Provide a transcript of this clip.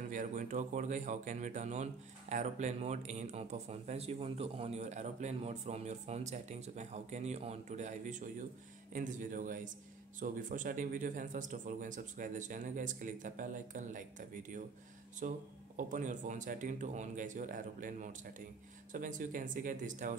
We are going to talk about guys how can we turn on aeroplane mode in Oppo phone. Friends, you want to on your aeroplane mode from your phone settings, so how can you on? Today I will show you in this video guys. So before starting video friends, first of all go and subscribe the channel guys, click the bell icon, like the video. So open your phone setting to on guys your aeroplane mode setting. So once you can see guys, this type